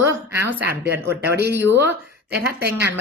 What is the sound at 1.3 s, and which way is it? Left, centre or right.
Speech, right.